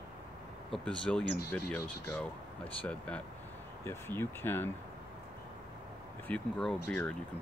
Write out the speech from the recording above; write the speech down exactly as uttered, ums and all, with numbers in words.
A bazillion videos ago, I said that if you can, if you can grow a beard, you can